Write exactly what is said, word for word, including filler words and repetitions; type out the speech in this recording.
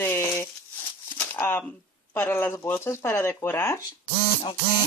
De, um, para las bolsas para decorar. Ok.